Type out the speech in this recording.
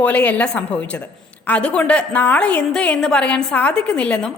പോലെയല്ല സംഭവിച്ചത്. അതുകൊണ്ട് നാളെ എന്ത് എന്ന് പറയാൻ സാധിക്കുന്നില്ലെന്നും.